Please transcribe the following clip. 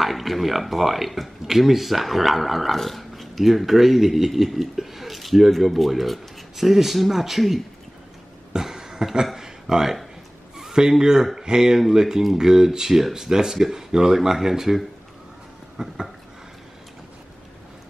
Give me a bite. Give me some. You're greedy. You're a good boy, though. See, this is my treat. All right. Finger hand licking good chips. That's good. You want to lick my hand too?